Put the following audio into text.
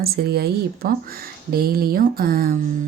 சரியாகி இப்போ டெய்லியும்.